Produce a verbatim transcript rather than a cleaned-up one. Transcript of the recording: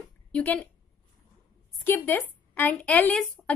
You can skip this, and L is